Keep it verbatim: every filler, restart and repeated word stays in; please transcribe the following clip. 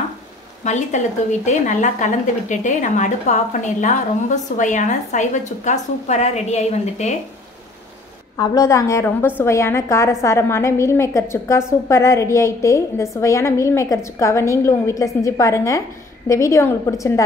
மல்லித்தழை தூவிட்டு நல்லா கலந்து விட்டுட்டு நம்ம அடுப்பை ஆஃப் பண்ணிடலாம். ரொம்ப சுவையான சைவ சுக்கா சூப்பராக ரெடியாகி வந்துட்டு. அவ்வளோதாங்க, ரொம்ப சுவையான காரசாரமான மீல் மேக்கர் சுக்கா சூப்பராக ரெடி ஆகிட்டு. இந்த சுவையான மீல் மேக்கர் சுக்காவை நீங்களும் உங்கள் வீட்டில் செஞ்சு பாருங்கள். இந்த வீடியோ உங்களுக்கு பிடிச்சிருந்தா